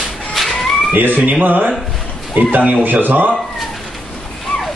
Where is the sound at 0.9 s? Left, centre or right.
Right.